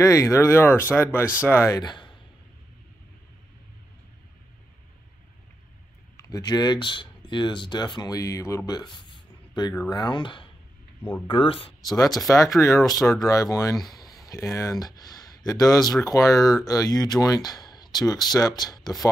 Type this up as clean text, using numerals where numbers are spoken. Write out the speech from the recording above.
Okay, there they are, side by side. The Jegs is definitely a little bit bigger round, more girth. So that's a factory Aerostar driveline, and it does require a U-joint to accept the